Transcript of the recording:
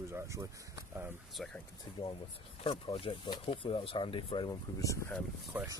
Actually, so I can't continue on with the current project, but hopefully that was handy for anyone who was questioning.